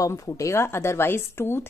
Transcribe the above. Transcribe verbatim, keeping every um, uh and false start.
फूटेगा, otherwise to.